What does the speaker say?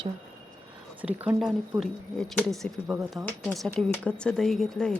श्रीखंड आणि पुरी याची रेसिपी बघत आहोत. त्यासाठी विकतचं दही घेतलं.